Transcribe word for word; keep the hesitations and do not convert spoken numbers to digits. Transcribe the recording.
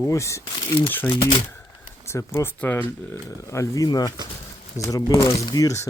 Ось інша її. Це просто е, Альвіна зробила збір.